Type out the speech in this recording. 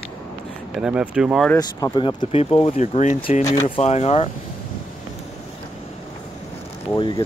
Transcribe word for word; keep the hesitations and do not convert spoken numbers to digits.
And M F Doom artist, pumping up the people with your green team unifying art. Or you get